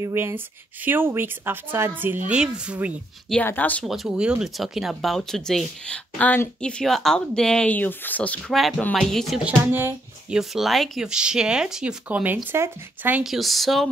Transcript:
Experience few weeks after delivery. Yeah, that's what we will be talking about today. And if you are out there, you've subscribed on my YouTube channel, you've liked, you've shared, you've commented, thank you so